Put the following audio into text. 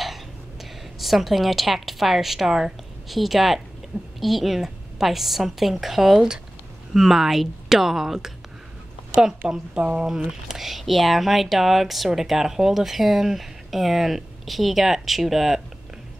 Something attacked Firestar. He got eaten by something called my dog. Bum bum bum. Yeah, my dog sort of got a hold of him and he got chewed up.